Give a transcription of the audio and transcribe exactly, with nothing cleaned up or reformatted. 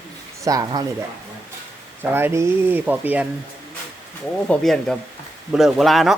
สร้างเฮานี่แหละ สบายดีพอเปลี่ยน โอ้พอเปลี่ยนกับบ่เลิกบ่ลาเนาะ.